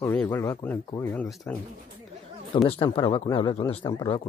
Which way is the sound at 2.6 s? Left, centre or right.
Left.